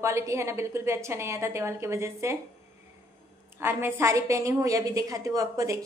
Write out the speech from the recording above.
Quality है ना बिल्कुल भी अच्छा नहीं आता दीवार की वजह से। और मैं साड़ी पहनी हूँ, यह भी दिखाती हूँ आपको, देखिए।